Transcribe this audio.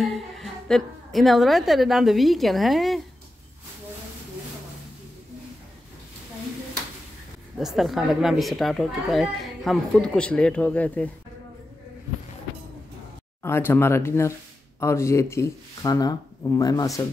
ते इन्हां मतलब तेरे दंद 20 के हैं। दस्तरखान लगना भी स्टार्ट हो चुका है। हम खुद कुछ लेट हो गए थे। आज हमारा डिनर और ये थी खाना उम्मा।